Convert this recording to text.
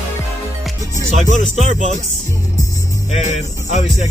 So I go to Starbucks, and obviously I